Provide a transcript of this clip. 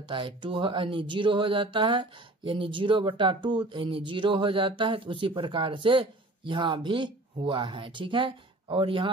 है 2 यानी 0 हो जाता है, यानी 0/2 यानी 0 हो जाता है। तो उसी प्रकार से यहाँ भी हुआ है, ठीक है। और यहाँ।